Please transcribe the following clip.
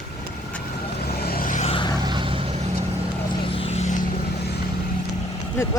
นึกว่